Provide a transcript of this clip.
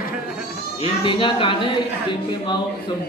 Intinya kane jempe mauq.